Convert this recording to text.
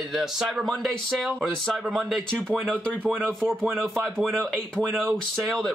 The Cyber Monday sale, or the Cyber Monday 2.0, 3.0, 4.0, 5.0, 8.0 sale that